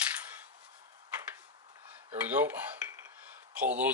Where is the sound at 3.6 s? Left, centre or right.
Centre.